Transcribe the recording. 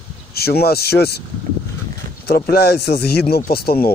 Що в нас щось трапляється згідно постанови.